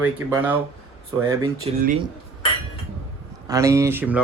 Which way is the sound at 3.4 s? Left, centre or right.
Centre.